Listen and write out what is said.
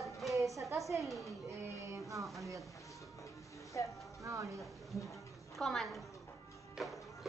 Sacás el... No, olvídate. No, olvídate. Coman.